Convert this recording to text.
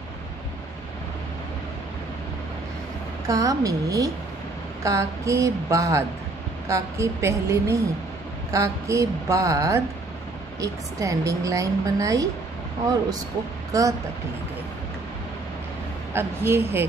का में का के बाद, का के पहले नहीं, का के बाद एक स्टैंडिंग लाइन बनाई और उसको क तक ले गए। अब ये है।